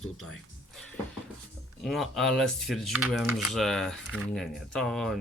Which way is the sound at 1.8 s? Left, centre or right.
Centre.